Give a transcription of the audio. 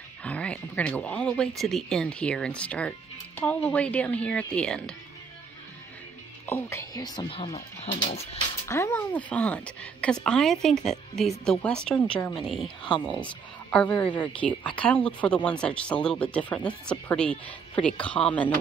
All right, we're going to go all the way to the end here and start all the way down here at the end. Okay, here's some Hummels. I'm on the hunt because I think that the Western Germany Hummels are very, very cute. I kind of look for the ones that are just a little bit different. This is a pretty, pretty common